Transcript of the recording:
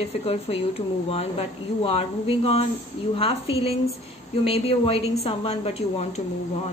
Difficult for you to move on, but you are moving on. You have feelings. You may be avoiding someone, but you want to move on.